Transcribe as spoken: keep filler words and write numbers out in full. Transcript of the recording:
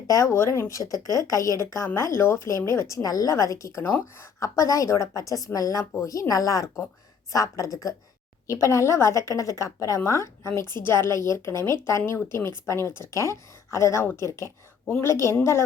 ஒரு நிமிஷத்துக்கு கை எடுக்காமல் லோ ஃப்ளேம்லேயே வச்சு நல்லா வதக்கிக்கணும். அப்போ தான் இதோட பச்சை ஸ்மெல்லாம் போய் நல்லாயிருக்கும் சாப்பிட்றதுக்கு. இப்போ நல்லா வதக்கினதுக்கு அப்புறமா நான் மிக்சி ஜாரில் ஏற்கனவே தண்ணி ஊற்றி மிக்ஸ் பண்ணி வச்சுருக்கேன், அதை தான் ஊற்றிருக்கேன். உங்களுக்கு எந்த அளவு.